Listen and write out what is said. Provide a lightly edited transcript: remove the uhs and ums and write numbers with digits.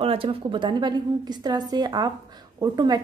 और आज मैं आपको बताने वाली हूँ किस तरह से आप ऑटोमेटिक।